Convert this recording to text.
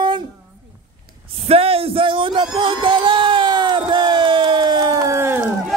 6 segundos, punto verde.